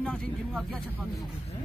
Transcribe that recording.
ནང་བཞིན་གྱི་500་ཆད་པ་མི་ནོག།